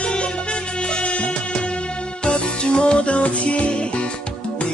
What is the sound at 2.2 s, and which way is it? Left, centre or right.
Music, left.